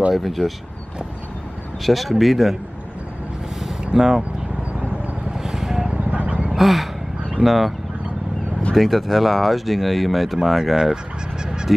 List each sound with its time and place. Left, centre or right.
0.1 s speech: centre
1.8 s speech: centre
3.9 s speech: right
5.3 s vehicle: centre
5.9 s vehicle: right
6.6 s speech: centre
8.7 s speech: centre
11.4 s goose: right